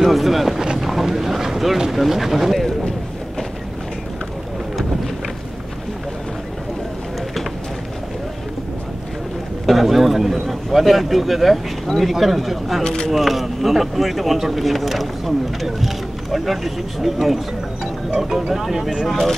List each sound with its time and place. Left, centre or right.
0.0 s boat: centre
0.7 s vehicle: centre
9.7 s a sound: centre
12.0 s speech: centre
12.8 s speech: centre
13.1 s speech: centre